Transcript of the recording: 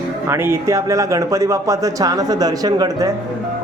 आणि इथे आपल्याला गणपती बाप्पाचं छान असं दर्शन घडतंय.